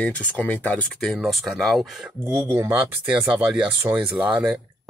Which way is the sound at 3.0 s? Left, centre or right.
Centre.